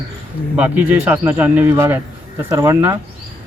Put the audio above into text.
बाकी जे शासनाचे अन्य विभाग आहेत, तर सर्वांना.